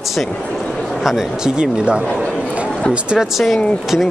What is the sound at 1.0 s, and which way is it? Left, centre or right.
Speech, centre.